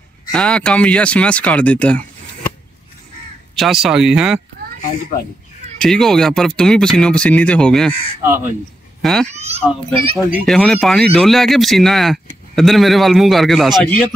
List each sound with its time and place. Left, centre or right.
0.3 s speech: centre
3.5 s speech: centre
5.8 s speech: centre
9.3 s a sound: right
9.6 s speech: centre